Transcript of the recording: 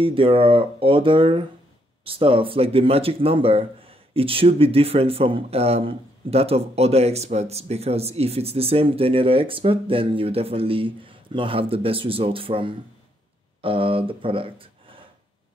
There are other stuff like the magic number. It should be different from that of other experts, because if it's the same with any other expert, then you definitely not have the best result from the product.